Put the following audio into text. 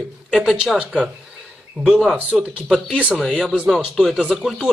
Эта чашка была все-таки подписана, я бы знал, что это за культура.